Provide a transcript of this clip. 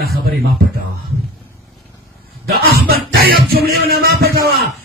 خبرې ما پټوه، د احمد طیب جملې نه ما پټوه.